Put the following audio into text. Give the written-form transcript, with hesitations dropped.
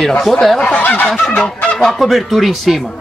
Toda ela tá com encaixe bom. Olha a cobertura em cima.